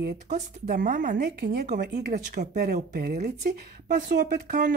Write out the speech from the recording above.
Rijetkost da mama neke njegove igračke opere u perilici, pa su opet kao